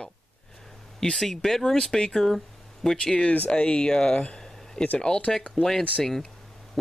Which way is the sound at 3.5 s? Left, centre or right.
Left.